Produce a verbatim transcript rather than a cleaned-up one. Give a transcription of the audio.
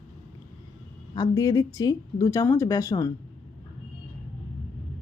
আর দিয়ে দিচ্ছি দু চামচ বেসন।